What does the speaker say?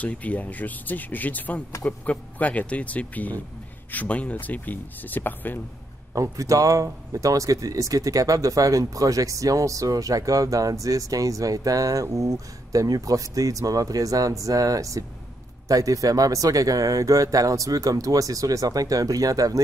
Puis à juste, tu sais, j'ai du fun, pourquoi arrêter, tu sais, puis je suis bien, là, tu sais, puis c'est parfait, là. Donc plus tard, mettons, est-ce que tu es capable de faire une projection sur Jacob dans 10, 15, 20 ans ou t'as mieux profiter du moment présent en disant c'est peut-être éphémère? Mais c'est sûr qu'avec un gars talentueux comme toi, c'est sûr et certain que tu as un brillant avenir.